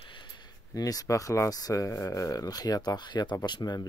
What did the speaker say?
بالنسبة خلاص الخياطة، خياطة برشمان.